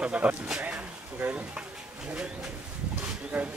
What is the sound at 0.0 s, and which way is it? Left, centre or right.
Speech, right.